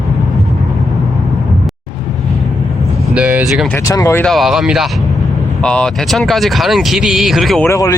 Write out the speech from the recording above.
네, 지금 대천 거의 다 와갑니다. 대천까지 가는 길이 그렇게 오래 걸리.